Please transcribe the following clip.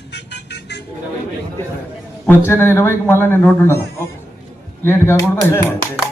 వచ్చే నెల 20కి మళ్ళీ నేను రోడ్డు ఉండాలి, లేట్ కాకూడదు, అయిపోవాలి.